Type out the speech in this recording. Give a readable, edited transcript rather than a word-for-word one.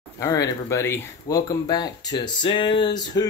All right, everybody, welcome back to Says Who.